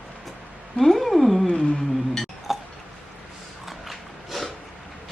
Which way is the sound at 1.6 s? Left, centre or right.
Centre.